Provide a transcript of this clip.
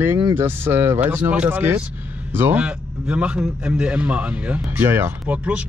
Das weiß ich noch, wie das geht. So. Wir machen MDM mal an, gell? Ja. Sport Plus.